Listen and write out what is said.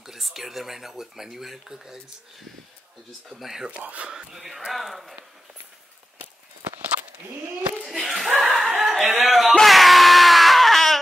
I'm gonna scare them right now with my new haircut, guys. I just cut my hair off. Looking around, I'm like, and they're all.